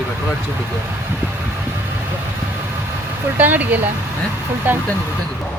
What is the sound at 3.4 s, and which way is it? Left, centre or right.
Speech, right.